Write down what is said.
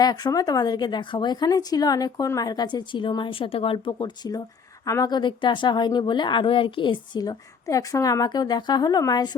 এক সময় তোমাদেরকে দেখাবো। এখানে ছিল অনেকক্ষণ, মায়ের কাছে ছিল, মায়ের সাথে গল্প করছিল। আমাকেও দেখতে আসা হয়নি বলে আরও আর কি এসছিলো। তো একসঙ্গে আমাকেও দেখা হলো মায়ের।